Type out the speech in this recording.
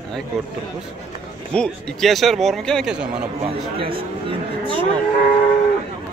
Ha, ko'rib turibmiz. Bu 2 yashar bormikan, akajon, mana bu? 2 yosh endi tish.